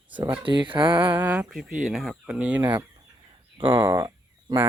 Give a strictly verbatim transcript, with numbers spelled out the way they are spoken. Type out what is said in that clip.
สวัสดีครับพี่ๆนะครับ วันนี้นะครับ ก็ มา